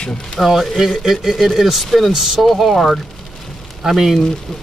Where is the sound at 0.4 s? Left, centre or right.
Centre.